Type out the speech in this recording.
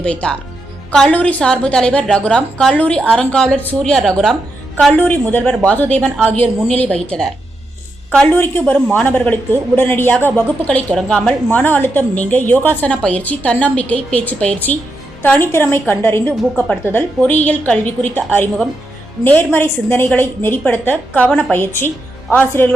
வைத்தார். கல்லூரி சார்பு தலைவர் ரகுராம், கல்லூரி அறங்காவலர் சூர்யா ரகுராம், கல்லூரி முதல்வர் வாசுதேவன் ஆகியோர் முன்னிலை வகித்தனர். கல்லூரிக்கு வரும் மாணவர்களுக்கு உடனடியாக வகுப்புகளை தொடங்காமல் மன அழுத்தம் நீங்க யோகாசன பயிற்சி, தன்னம்பிக்கை பேச்சு பயிற்சி, தனித்திறமை கண்டறிந்து ஊக்கப்படுத்துதல், பொறியியல் கல்வி குறித்த அறிமுகம், நேர்மறை சிந்தனைகளை நெறிப்படுத்த கவன பயிற்சி, ஆசிரியர்கள்.